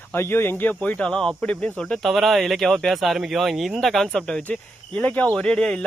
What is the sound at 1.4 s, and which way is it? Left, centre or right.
Speech, left.